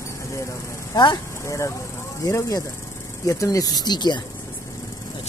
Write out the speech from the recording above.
देर हो गया। हाँ? देर हो गया था। देर हो गया था या तुमने सुस्ती किया?